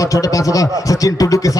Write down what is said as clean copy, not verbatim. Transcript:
छोटे पास होगा सचिन टुडू के साथ।